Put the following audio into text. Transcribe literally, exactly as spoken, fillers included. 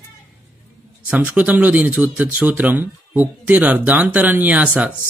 సంస్కృతంలో దీని సూత్రం ఉక్తిరర్ధాంతరన్యాస.